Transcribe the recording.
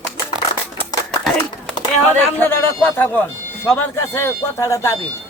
এখন আপনারা একটা কথা বল, সবার কাছে কথাটা দাবি।